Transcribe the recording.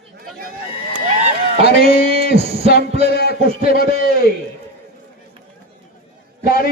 आणि संपलेल्या कुस्तीमध्ये. काळी.